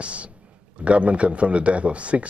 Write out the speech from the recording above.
The government confirmed the death of 6